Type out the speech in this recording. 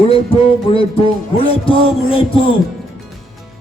உழைப்போம், உழைப்போம், உழைப்போம், உழைப்போம்.